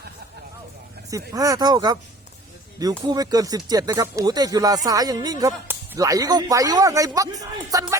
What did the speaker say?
15 เท่าครับ ดิวคู่ไม่เกิน 17 นะครับโอ้เตะจุฬาซ้ายอย่างนิ่งครับ ไหลเข้าไปว่าไงบักสันแบ็